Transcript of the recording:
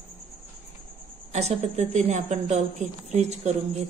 अशा पद्धतीने आपण doll cake fridge करून घेत.